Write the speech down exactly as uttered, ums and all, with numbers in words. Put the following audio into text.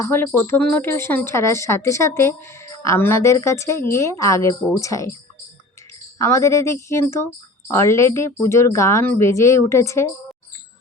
তাহলে প্রথম নোটিফিকেশান ছাড়ার সাথে সাথে আপনাদের কাছে গিয়ে আগে পৌঁছায়। আমাদের এদিকে কিন্তু অলরেডি পুজোর গান বেজেই উঠেছে।